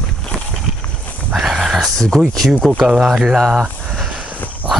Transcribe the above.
あららら、すごい急降下があら。